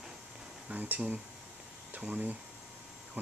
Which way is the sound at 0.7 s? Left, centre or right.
Right.